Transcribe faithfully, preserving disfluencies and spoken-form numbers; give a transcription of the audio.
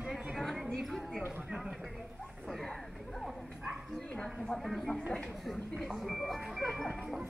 肉ってよ。いいな、トマトのパスタ。